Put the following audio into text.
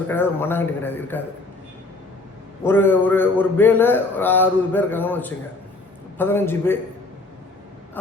கிடையாது, ஒரு மண்ணாங்கட்டி கிடையாது, இருக்காது. ஒரு ஒரு ஒரு பேல ஒரு 60 பேர் இருக்காங்கன்னு வச்சுங்க, 15 பேர்.